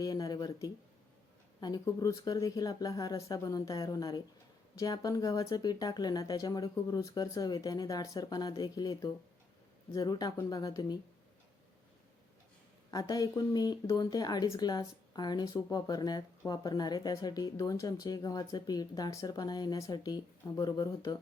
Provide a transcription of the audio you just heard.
येणार आहे वरती आणि खूप रुचकर देखील आपला हा रस्सा बनवून तयार होणार आहे. जे आपण गव्हाचं पीठ टाकलं ना, त्याच्यामुळे खूप रुचकर चव येते आणि दाटसरपणा देखील येतो. जरूर टाकून बघा तुम्ही. आता एकूण मी 2 ते 2.5 ग्लास आणि सूप वापरणार आहे. त्यासाठी 2 चमचे गव्हाचं पीठ दाटसरपणा येण्यासाठी बरोबर होतं.